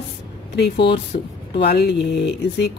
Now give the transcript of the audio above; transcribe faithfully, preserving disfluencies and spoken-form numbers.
Three fours twelve a is.